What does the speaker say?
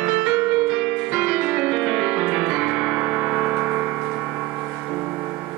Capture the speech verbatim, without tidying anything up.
(no speech)